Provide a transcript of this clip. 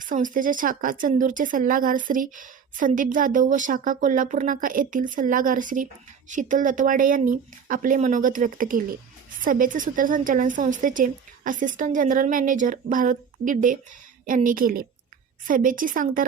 संस्थेच्या शाखा चंदूरचे सल्लागार श्री संदीप जाधव व शाखा कोल्हापूर नाका येथील सल्लागार श्री शीतल दत्तवाडे यांनी आपले मनोगत व्यक्त केले. सभेचे सूत्रसंचालन संस्थेचे assistant general manager Bharat Gidde यांनी केले. सभेची सांगता.